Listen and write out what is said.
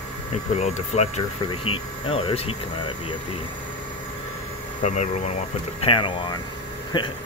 Let me put a little deflector for the heat. Oh, there's heat coming out of that VFD. If I'm ever going to want to put the panel on.